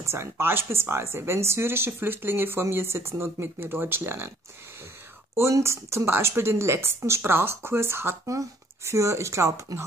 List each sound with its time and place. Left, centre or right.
0.0 s speech: right
5.3 s speech: right
8.3 s speech: right
9.7 s speech: right